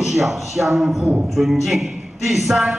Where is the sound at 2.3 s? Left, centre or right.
Centre.